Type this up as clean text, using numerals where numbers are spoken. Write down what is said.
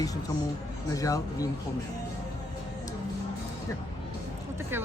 Тому, на жаль, він помер. Отаке.